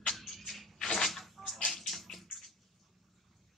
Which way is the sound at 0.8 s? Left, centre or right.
Left.